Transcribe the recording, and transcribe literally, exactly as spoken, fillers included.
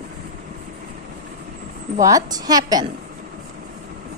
What happened?